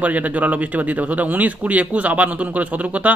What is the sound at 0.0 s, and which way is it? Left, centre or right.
Speech, right.